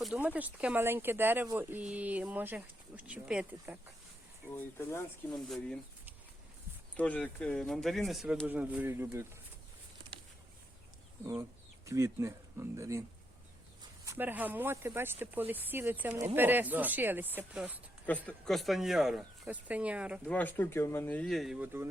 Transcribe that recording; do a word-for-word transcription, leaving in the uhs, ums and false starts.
Подумати, що таке маленьке дерево і може вчепити так. О, італійський мандарин. Тоже е, мандарини себе дуже на дворі люблять. О, квітне мандарин. Бергамоти, бачите, полисіли, це вони А во, пересушилися просто. Кост... Костаньяро. Костаняро. Два штуки в мене є, і от вони.